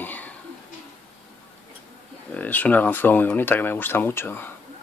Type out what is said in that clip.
Es una ganzúa muy bonita que me gusta mucho.